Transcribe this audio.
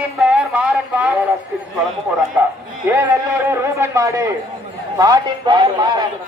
பெயர் மாறன். வழங்கும் ஒரு அண்டா. ஏ வெள்ளூர் ரூபன் மாடு. மாட்டின் பெயர் மாறன்.